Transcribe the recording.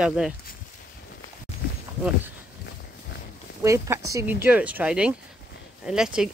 Down there. Right. We're practicing endurance training and letting